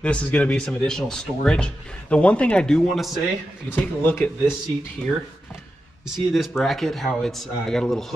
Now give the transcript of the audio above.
This is going to be some additional storage. The one thing I do want to say, if you take a look at this seat here, you see this bracket, how it's got a little hook.